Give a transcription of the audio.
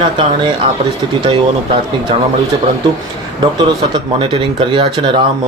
કારણે આ પરિસ્થિતિ થઈ હોવાનું પ્રાથમિક જાણવા મળ્યું છે, પરંતુ ડોક્ટરો સતત મોનિટરિંગ કરી રહ્યા છે અને રામ.